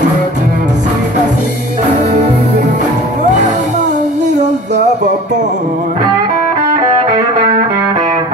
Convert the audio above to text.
See my sweet baby, oh, my little lover boy.